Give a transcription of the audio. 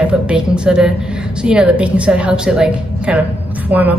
I put baking soda, so you know the baking soda helps it like kind of form up.